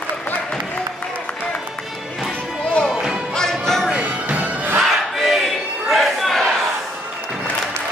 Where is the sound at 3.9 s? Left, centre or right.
Right.